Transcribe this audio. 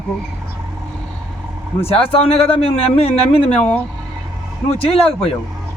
నువ్వు చేస్తావునే కదా మేము నమ్మింది మేము, నువ్వు చేయలేకపోయావు.